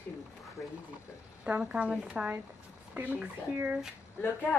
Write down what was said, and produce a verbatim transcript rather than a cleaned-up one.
Too crazy for Don't come inside. Stinks here. Look out.